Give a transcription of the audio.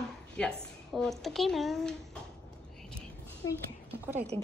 Yes. Hold the camera. Look what I think.